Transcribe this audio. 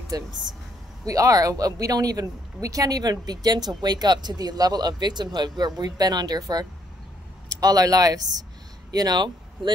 Victims. We are. We can't even begin to wake up to the level of victimhood where we've been under for all our lives, you know?